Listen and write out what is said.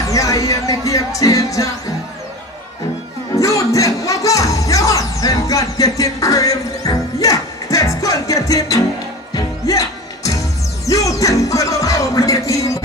Yeah, me game changer. You take what go, yeah man. And God get him cream. Yeah, Pet Skull get him. Yeah. You take well, with the king.